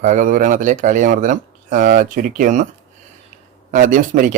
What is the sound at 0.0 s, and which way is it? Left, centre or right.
Speech, right.